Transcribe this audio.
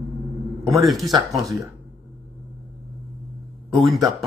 Ou mande l kisa k panse a? O wi m t ap.